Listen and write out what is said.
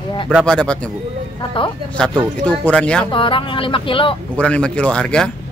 Berapa dapatnya, Bu? Satu. Satu. Itu ukuran yang? Satu orang yang 5 kilo. Ukuran 5 kilo harga?